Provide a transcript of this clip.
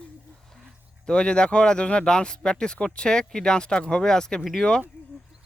তো ওই যে দেখো, ওরা দুজনে ডান্স প্র্যাকটিস করছে, কি ডান্সটা হবে আজকে ভিডিও।